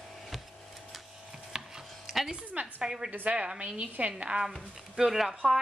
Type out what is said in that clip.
And this is Matt's favourite dessert. I mean, you can build it up high.